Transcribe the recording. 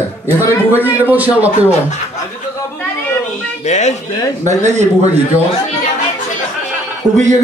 Je tady bubeník nebo šel na pivo? Běž, běž. Ne, není bubeník, jo? Uviděli.